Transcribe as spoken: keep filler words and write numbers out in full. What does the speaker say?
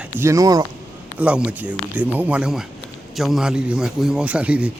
အရင်တော့အဲ့လောက်မကျယ်ဘူး။ဒီမဟုတ်မှလည်းဟိုမှာကျောင်းသားလေးတွေမှာကိုရင်ပေါင်းစားလေးတွေ။